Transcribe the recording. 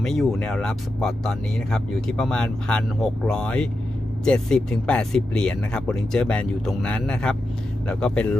ไม่อยู่แนวรับ spot ตอนนี้นะครับ อยู่ที่ประมาณ 1,670ถึง80 เหรียญนะครับ Bollinger Band อยู่ตรงนั้นนะครับ แล้วก็เป็น